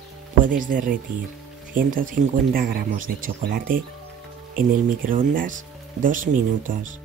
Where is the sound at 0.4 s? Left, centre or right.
Right.